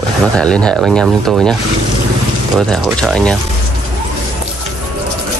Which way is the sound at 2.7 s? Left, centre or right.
Centre.